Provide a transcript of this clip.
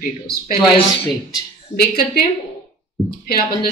Twice baked. Bake करते हैं, फिर आप अंदर।